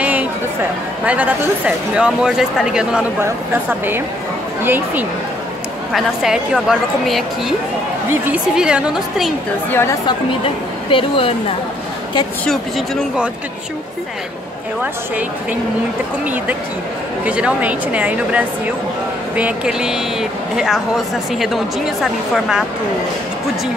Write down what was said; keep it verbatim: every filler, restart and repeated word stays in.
Gente do céu. Mas vai dar tudo certo. Meu amor já está ligando lá no banco pra saber. E enfim, vai dar certo. E eu agora vou comer aqui. Vivi se virando nos trinta. E olha só a comida peruana. Ketchup, gente, eu não gosto de ketchup. Sério, eu achei que vem muita comida aqui. Porque geralmente, né, aí no Brasil, vem aquele arroz assim redondinho, sabe, em formato de pudim.